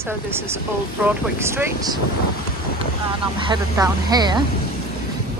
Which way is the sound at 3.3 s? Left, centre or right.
Centre.